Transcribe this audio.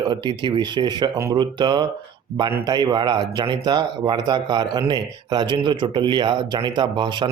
અતિથિ વિશેષ અમૃત બાંટાઈવાળા, જાણીતા વાર્તાકાર અને રાજેન્દ્ર ચોટલિયા, જાણીતા ભાષા.